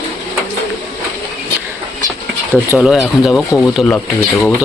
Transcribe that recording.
তো চলো এখন যাবো কবুতর লফটের ভিতর। কবুতর।